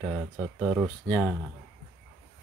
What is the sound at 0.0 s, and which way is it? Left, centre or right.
Speech, centre.